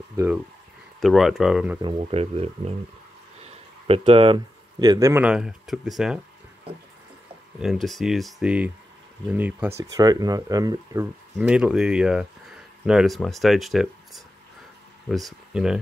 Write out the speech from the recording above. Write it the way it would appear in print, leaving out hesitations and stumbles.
The right driver, I'm not going to walk over there at the moment. But yeah, then when I took this out and just used the new plastic throat, and I immediately noticed my stage depth was, you know,